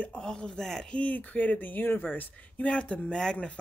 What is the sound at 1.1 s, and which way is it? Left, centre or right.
Speech, left.